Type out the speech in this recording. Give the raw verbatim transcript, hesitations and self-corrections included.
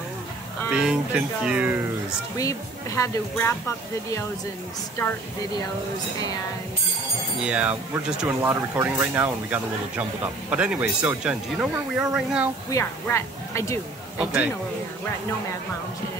Being confused. We've had to wrap up videos and start videos and... Yeah, we're just doing a lot of recording right now and we got a little jumbled up. But anyway, so Jen, do you know where we are right now? We are. We're at, I do. I Okay. do know where we are. We're at Nomad Lounge.